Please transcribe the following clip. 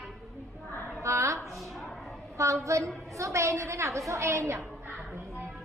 Hả? Hoàng Vinh, số B như thế nào với số E nhỉ?